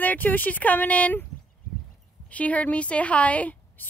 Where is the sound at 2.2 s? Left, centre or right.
Centre.